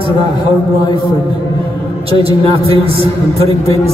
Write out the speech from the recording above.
About home life and changing nappies and putting bins.